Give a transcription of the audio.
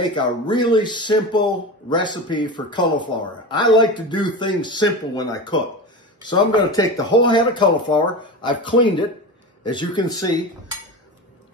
Make a really simple recipe for cauliflower. I like to do things simple when I cook. So I'm going to take the whole head of cauliflower. I've cleaned it, as you can see.